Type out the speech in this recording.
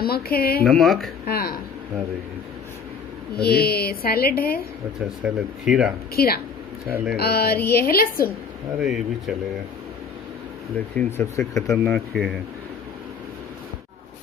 नमक है। नमक? हाँ। अरे ये सैलेड है। अच्छा सैलेड, खीरा। खीरा। चलेगा। और ये है लहसुन। अरे ये भी चलेगा, लेकिन सबसे खतरनाक ये है।